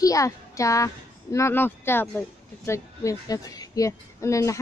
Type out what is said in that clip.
A star, not no star, but it's like, yeah, and then the.